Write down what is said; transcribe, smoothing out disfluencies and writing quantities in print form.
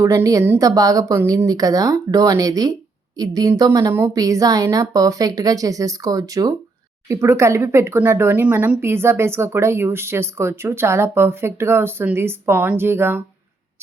చూడండి ఎంత బాగా పొంగింది కదా డో అనేది. దీంతో మనము పిజ్జా అయినా పర్ఫెక్ట్గా చేసేసుకోవచ్చు. ఇప్పుడు కలిపి పెట్టుకున్న డోని మనం పిజ్జా బేస్గా కూడా యూజ్ చేసుకోవచ్చు. చాలా పర్ఫెక్ట్గా వస్తుంది, స్పాంజీగా.